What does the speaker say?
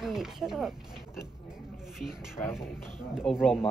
Shut up. The feet traveled. The overall.